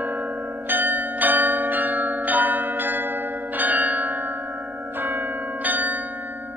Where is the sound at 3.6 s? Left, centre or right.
Right.